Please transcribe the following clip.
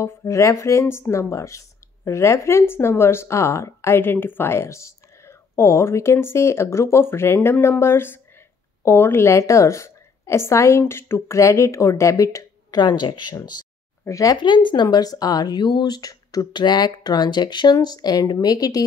Of reference numbers. Reference numbers are identifiers, or we can say a group of random numbers or letters assigned to credit or debit transactions. Reference numbers are used to track transactions and make it